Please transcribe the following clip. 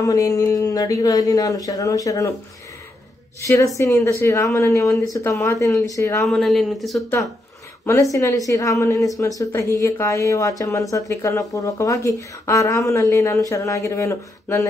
ರಾಮನೇ, ನಿನ್ನಡಿಗಳಲ್ಲಿ ನಾನು ಶರಣು ಶರಣು. ಶಿರಸ್ಸಿನಿಂದ ಶ್ರೀರಾಮನನ್ನೇ ವಂದಿಸುತ್ತಾ, ಮಾತಿನಲ್ಲಿ ಶ್ರೀರಾಮನನ್ನೇ ನುತಿಸುತ್ತಾ, ಮನಸ್ಸಿನಲ್ಲಿ ಶ್ರೀರಾಮನನ್ನೇ ಸ್ಮರಿಸುತ್ತಾ, ಹೀಗೆ ಕಾಯ ವಾಚ ಮನಸ ತ್ರಿಕರಣ ಪೂರ್ವಕವಾಗಿ ಆ ರಾಮನಲ್ಲೇ ನಾನು ಶರಣಾಗಿರುವೆನು. ನನ್ನ.